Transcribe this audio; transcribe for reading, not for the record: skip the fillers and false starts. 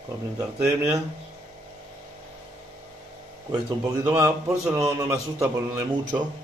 Comiendo artemia. Cuesta un poquito más, por eso no me asusta ponerle mucho.